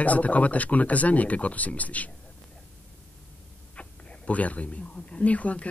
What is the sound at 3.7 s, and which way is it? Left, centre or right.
Speech, left.